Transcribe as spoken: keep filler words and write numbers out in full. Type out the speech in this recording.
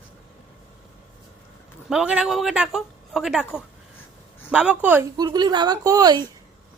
বাবাকে ডাকো, বাবাকে ডাকো, বাবাকে ডাকো। বাবা কই? গুলগুলির বাবা কই?